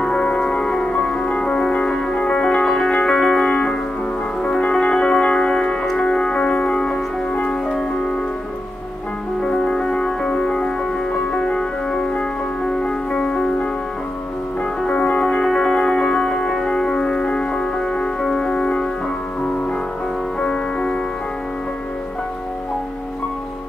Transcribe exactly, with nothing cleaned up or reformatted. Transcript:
(no speech)